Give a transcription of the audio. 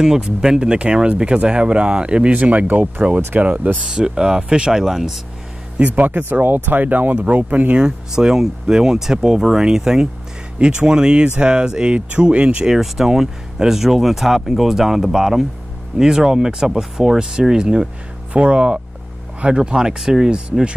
It looks bent in the cameras because I have it on. I'm using my GoPro. It's got this fisheye lens. These buckets are all tied down with rope in here, so they won't tip over or anything. Each one of these has a 2-inch airstone that is drilled in the top and goes down at the bottom. And these are all mixed up with Flora Series Flora Hydroponic Series